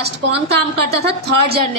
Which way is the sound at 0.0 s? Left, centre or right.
Right.